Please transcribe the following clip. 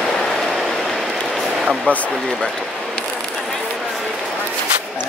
अब बस के लिए बैठो।